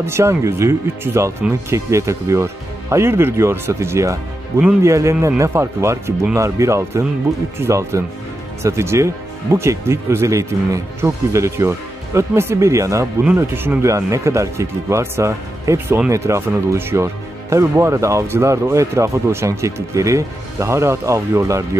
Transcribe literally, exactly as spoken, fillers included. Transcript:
Padişahın gözü üç yüz altınlık kekliğe takılıyor. Hayırdır diyor satıcıya. Bunun diğerlerinden ne farkı var ki, bunlar bir altın, bu üç yüz altın. Satıcı, bu keklik özel eğitimli, çok güzel ötüyor. Ötmesi bir yana bunun ötüşünü duyan ne kadar keklik varsa hepsi onun etrafına doluşuyor. Tabi bu arada avcılar da o etrafa doluşan keklikleri daha rahat avlıyorlar diyor.